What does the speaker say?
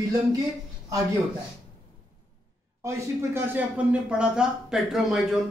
के आगे होता है। और इसी प्रकार से अपन ने पढ़ा था पेट्रोमाइजोन।